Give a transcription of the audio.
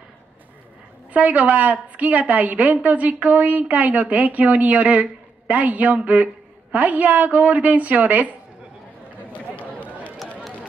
最後は月形イベント実行委員会の提供による第4部ファイヤーゴールデン賞です。